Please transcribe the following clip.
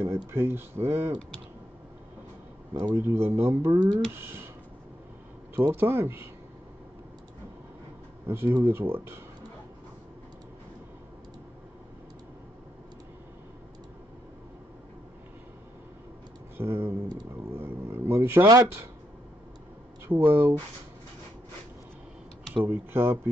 And I paste that. Now we do the numbers 12 times. And see who gets what. 10, 11, money shot. 12. So we copy.